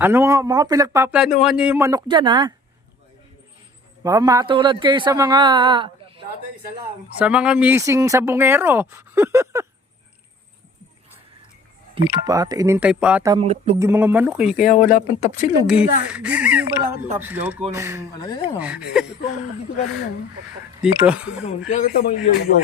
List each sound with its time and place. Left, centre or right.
0.0 s speech: centre
4.0 s a man's voice: centre
7.2 s speech: centre
12.0 s speech: centre
13.3 s a man's voice: right
13.7 s speech: centre
14.7 s speech: left
15.6 s speech: centre
18.3 s speech: left
18.9 s speech: centre
20.8 s speech: centre
21.7 s speech: left